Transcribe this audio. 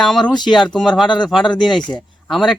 আমার হুঁশিয়ার, তোমার ফাটার ফাটার দিন আইছে আমার।